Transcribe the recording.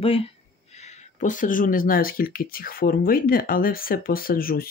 Посаджу, не знаю, скільки цих форм вийде, але все посаджу.